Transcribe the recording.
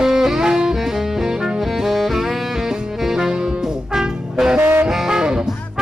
(no speech)